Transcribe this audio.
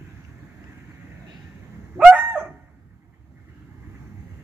(no speech)